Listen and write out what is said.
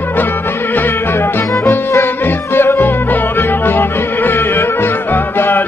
Srce mi se umorilo nije, sada.